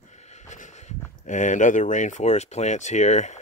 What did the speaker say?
And other rainforest plants here.